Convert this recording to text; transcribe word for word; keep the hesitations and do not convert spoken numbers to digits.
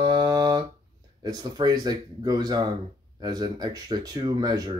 It's the phrase that goes on as an extra two measures.